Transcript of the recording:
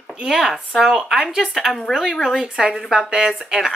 Yeah, so I'm really, really excited about this, and